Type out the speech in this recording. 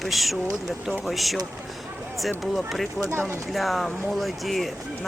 Пишу для того, щоб це було прикладом для молоді.